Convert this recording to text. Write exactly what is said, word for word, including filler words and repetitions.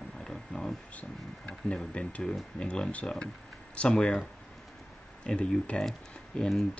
I don't know, some, I've never been to England, so somewhere in the U K. And